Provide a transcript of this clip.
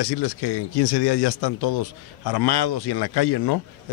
Decirles que en 15 días ya están todos armados y en la calle, no.